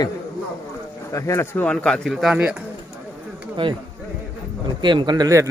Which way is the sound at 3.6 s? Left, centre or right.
Right.